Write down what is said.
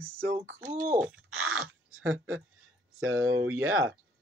So cool. So yeah.